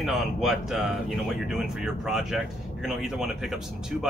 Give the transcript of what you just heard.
On what you know what you're doing for your project, you're going to either want to pick up some 2x.